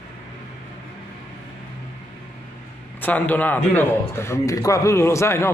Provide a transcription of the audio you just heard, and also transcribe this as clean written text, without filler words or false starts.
San Donato. Di una volta, famiglia. Che qua tu lo sai, no?